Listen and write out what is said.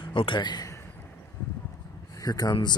Okay. Here comes